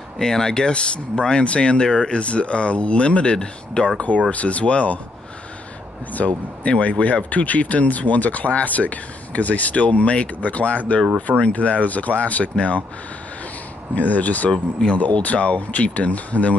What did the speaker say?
And I guess Brian's saying there is a limited Dark Horse as well. So anyway, we have two Chieftains. One's a classic because they still make the class. They're referring to that as a classic now. They're just a, you know, the old style Chieftain. And then